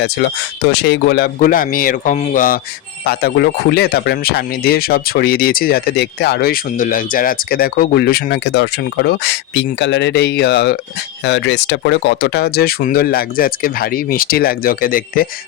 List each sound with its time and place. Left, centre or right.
0.0 s speech: left